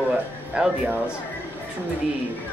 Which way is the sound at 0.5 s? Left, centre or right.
Centre.